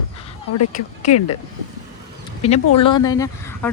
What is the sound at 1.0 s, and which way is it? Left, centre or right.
Speech, left.